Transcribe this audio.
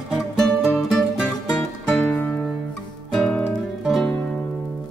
(no speech)